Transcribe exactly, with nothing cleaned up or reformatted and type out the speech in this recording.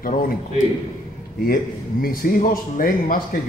Electrónico. Sí. Y eh, mis hijos leen más que yo.